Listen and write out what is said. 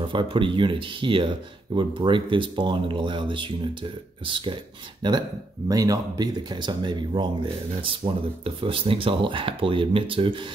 If I put a unit here, it would break this bond and allow this unit to escape. Now that may not be the case. I may be wrong there. That's one of the first things I'll happily admit to.